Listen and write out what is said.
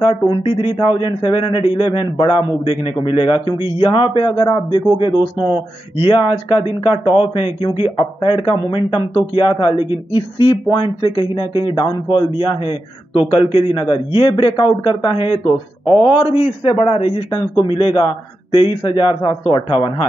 था 23,711, बड़ा मूव देखने को मिलेगा, क्योंकि यहाँ पे अगर आप देखोगे दोस्तों ये आज का दिन का टॉप है, क्योंकि अपसाइड का मोमेंटम तो किया था लेकिन इसी पॉइंट से कहीं ना कहीं डाउनफॉल दिया है। तो कल के दिन अगर ये ब्रेकआउट करता है तो और भी इससे बड़ा रेजिस्टेंस को मिलेगा 23,758। हाँ।